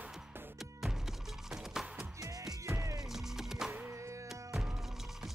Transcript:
Yeah, yeah, yeah.